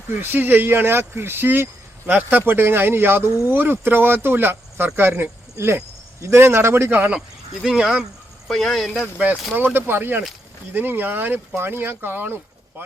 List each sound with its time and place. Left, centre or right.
0.1 s speech: right
7.6 s speech: centre
8.4 s speech: centre
9.6 s speech: right